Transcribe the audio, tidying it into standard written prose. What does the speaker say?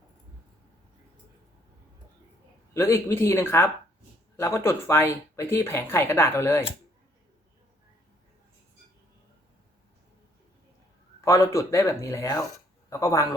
หรืออีกวิธีหนึ่งครับ เราก็จุดไฟไปที่แผงไข่กระดาษเราเลย พอเราจุดได้แบบนี้แล้ว เราก็วาง